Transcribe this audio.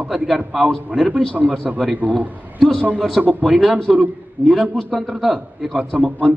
हक अधिकार पाओस् भनेर पनि सङ्घर्ष गरेको हो। त्यो सङ्घर्षको परिणामस्वरूप निरङ्कुश तन्त्र त एक हदसम्म।